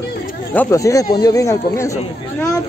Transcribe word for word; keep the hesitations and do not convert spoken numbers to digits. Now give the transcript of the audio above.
No, pero sí respondió bien al comienzo. No.